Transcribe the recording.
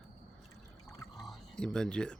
I będzie.